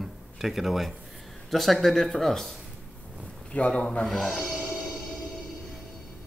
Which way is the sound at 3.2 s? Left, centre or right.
Left.